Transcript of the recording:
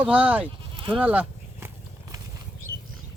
ভাই শোনালা।